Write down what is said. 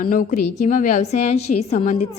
नोकरी किंवा व्यवसायाशी संबंधित.